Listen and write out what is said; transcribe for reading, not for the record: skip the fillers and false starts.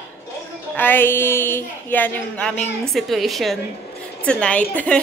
Ay, yan yung aming situation tonight.